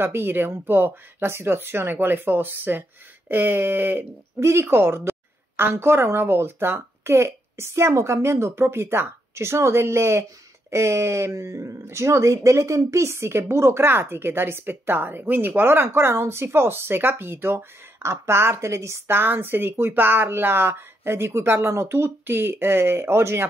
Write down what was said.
Capire un po' la situazione quale fosse. Vi ricordo ancora una volta che stiamo cambiando proprietà, ci sono delle tempistiche burocratiche da rispettare, quindi qualora ancora non si fosse capito, a parte le distanze di cui parlano tutti, oggi ne ha